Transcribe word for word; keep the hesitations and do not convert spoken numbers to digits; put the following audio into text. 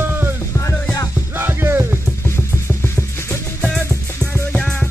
Maloya. Lagué.